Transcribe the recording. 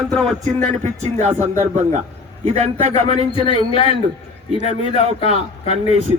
వచ్చిందనిపించింది ఆ సందర్భంగా. ఇదంతా గమనించిన ఇంగ్లాండ్ ఈయన మీద ఒక కన్నేసింది.